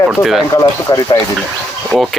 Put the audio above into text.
ಕೊಡ್ತಿದೆ. ಸಾಯಂಕಾಲ ಹೊತ್ತು ಕರಿತಾ ಇದ್ದೀನಿ. ಓಕೆ.